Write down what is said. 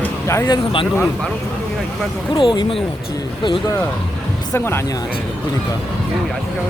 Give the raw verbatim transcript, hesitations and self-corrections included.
야시장에서 만동. 만 오천 동이나 이만 동. 그럼 이만 동 받지. 그러니까 여기가 비싼 건 아니야, 지금 보니까. 그 야시장.